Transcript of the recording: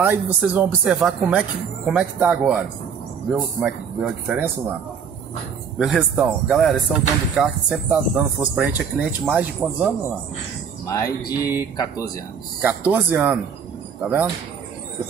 E vocês vão observar como é que tá agora. Viu como é que viu a diferença lá? Beleza, então. Galera, esse é o dono do carro que sempre tá dando força pra gente. É cliente mais de quantos anos lá? Mais de 14 anos. 14 anos, tá vendo?